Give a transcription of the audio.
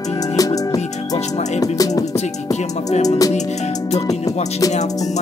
Being here with me, watching my every move and taking care of my family, ducking and watching out for my.